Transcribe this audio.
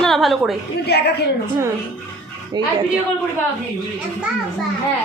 না, ভালো করে। তুমি তো একা খেলো না। এই দেখো। ভিডিও কল করে বাবাকে। হ্যাঁ।